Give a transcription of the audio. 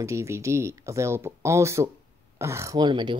DVD available also. What am I doing?